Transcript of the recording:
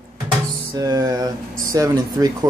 It's 7 3/4.